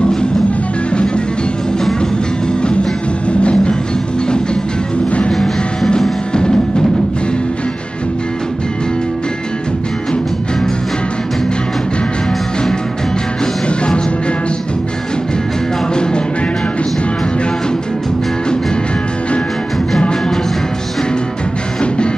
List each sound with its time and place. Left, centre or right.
0.9 s music: left
3.3 s music: left
13.7 s music: left
15.9 s music: left